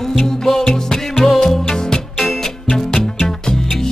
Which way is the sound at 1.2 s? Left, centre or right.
Centre.